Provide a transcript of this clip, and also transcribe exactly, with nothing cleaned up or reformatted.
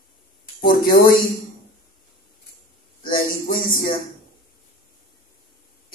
Porque hoy la delincuencia.